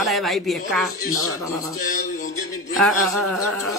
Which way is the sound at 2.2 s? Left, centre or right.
Left.